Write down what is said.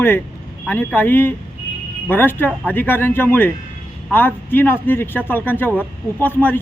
आणि काही भ्रष्ट अधिकाऱ्यांच्यामुळे आज तीन आसनी रिक्षा चालकांच्यावर उपासमारी.